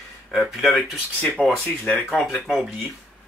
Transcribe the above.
Puis là, avec tout ce qui s'est passé, je l'avais complètement oublié.